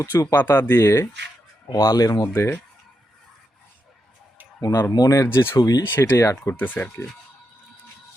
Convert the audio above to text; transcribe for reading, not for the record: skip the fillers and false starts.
কচু পাতা দিয়ে ওয়ালের মধ্যে ওনার মনের যে ছবি সেটাই আর্ট করতেছে আর কি।